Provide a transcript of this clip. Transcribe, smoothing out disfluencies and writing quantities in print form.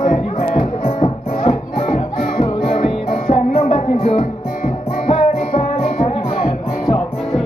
That you had. Through the river Shannon back in June. And he fell into the well, and top.